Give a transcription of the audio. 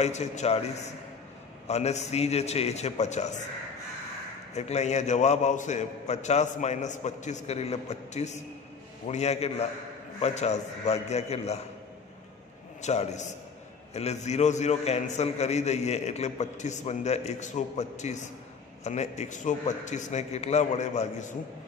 છે 40 અને સી જે છે એ છે 50. એટલે અહીંયા જવાબ આવશે 50 માઇનસ 25 કરી એટલે 25 ગુણ્યા કેટલા? 50 ભાગ્યા કેટલા? 40. એટલે 0 0 કેન્સલ કરી દઈએ એટલે 25 પંજા 125 અને 125ને કેટલા વડે ભાગીશું?